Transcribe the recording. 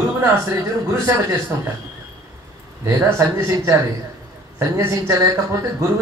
గురువుని ఆశ్రయించిన గురుసేవ చేస్తుంటారు. లేదా సన్యసించాలి. సన్యసించలేకపోతే గురువు.